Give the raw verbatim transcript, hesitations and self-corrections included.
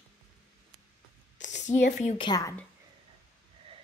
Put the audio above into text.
See if you can.